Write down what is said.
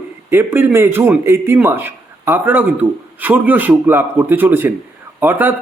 April, মে, June এই 3 মাস আপনারাও কিন্তু স্বর্গীয় সুখ লাভ করতে চলেছেন। অর্থাৎ।